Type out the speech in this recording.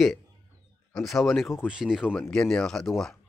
An·saoaniko kusiniko man·gen ine anga ka·donga.